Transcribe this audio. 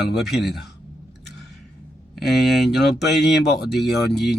လိုပဲဖြစ်နေတာ။ကျွန်တော်ပဲရင်ပေါ့ဒီကြီး။